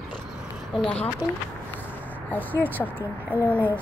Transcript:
When that happened, I hear something, and then when I